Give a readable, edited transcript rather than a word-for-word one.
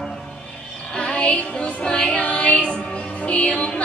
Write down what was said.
I close my eyes and feel.